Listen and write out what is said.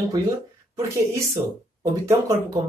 Tranquila, porque isso, obter um corpo como